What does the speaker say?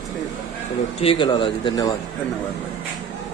चलो ठीक है लाला जी, धन्यवाद। धन्यवाद भाई।